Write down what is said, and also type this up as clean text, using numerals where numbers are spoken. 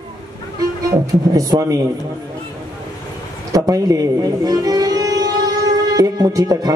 स्वामी, तपाईले एक मुठी त।